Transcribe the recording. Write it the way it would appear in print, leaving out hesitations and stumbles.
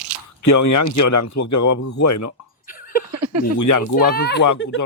เกี่ยวหยัง เกี่ยวดัง พวกเจ้าก็ว่าคือควายเนาะ กูย่านกูว่าคือควาย กู